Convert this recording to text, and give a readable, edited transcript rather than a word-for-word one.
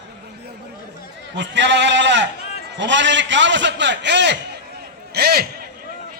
कुस्त्या बघायला आला. उभारलेली का बसत नाही? ए ए.